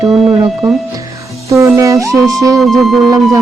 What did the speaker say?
অন্যরকম। তো নেওয়া শেষে ওই যে বললাম যে।